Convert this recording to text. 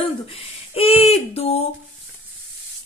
E do